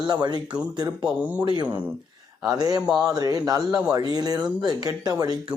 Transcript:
வழிக்கும் திருப்பவும் முடியும். அதே மாதிரி நல்ல வழியிலிருந்து கெட்ட வழிக்கும்.